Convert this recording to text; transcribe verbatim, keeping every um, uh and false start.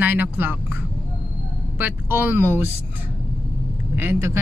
Nine o'clock, but almost. And the